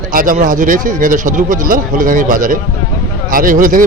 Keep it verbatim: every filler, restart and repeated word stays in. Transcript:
আজ আমরা হাজির হয়েছি ঝিনাইদহ সদর উপজেলার হলিধানী বাজারে। আর এই হলিধানী।